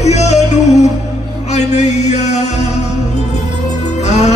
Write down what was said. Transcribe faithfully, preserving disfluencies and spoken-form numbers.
يا نور عينيا.